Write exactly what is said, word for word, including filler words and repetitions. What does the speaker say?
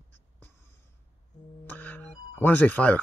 I wanna say five